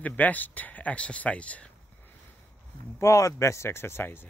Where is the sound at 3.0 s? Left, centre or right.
Left.